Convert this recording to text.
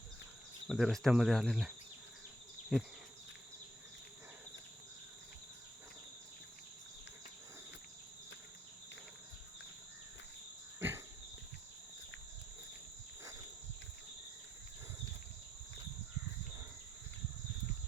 मध्ये रस्त्यामध्ये आलेलं आहे.